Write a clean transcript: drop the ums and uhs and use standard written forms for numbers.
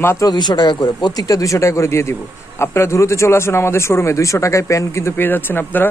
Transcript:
মাত্র 200 টাকা করে, প্রত্যেকটা 200 টাকা করে দিয়ে দিব। আপনারা দ্রুত চলে আসুন আমাদের শোরুমে, 200 টাকায় প্যান্ট কিন্তু পেয়ে যাচ্ছেন আপনারা।